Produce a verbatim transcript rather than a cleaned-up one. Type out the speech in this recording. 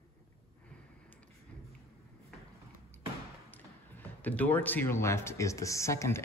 The door to your left is the second